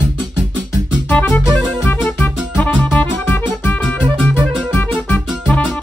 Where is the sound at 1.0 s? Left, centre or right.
Centre.